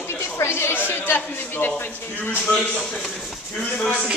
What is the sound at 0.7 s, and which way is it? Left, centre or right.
Speech, left.